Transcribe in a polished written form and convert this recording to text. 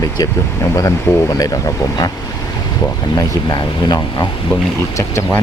ได้เก็บอยู่ยังบ่ทันโผล่ปานใดดอกครับผมอ่ะ บอกกันใหม่คลิปหน้าพี่น้องเอาเบิ่งอีกจักจังหวะ